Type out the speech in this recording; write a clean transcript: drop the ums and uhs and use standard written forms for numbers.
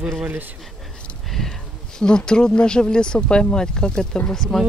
Вырвались. Ну, трудно же в лесу поймать, как это вы смогли?